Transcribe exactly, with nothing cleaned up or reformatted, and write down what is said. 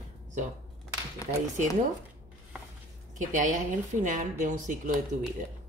So, te está diciendo que te hallas en el final de un ciclo de tu vida.